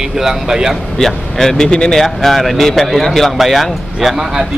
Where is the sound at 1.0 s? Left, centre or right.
Centre.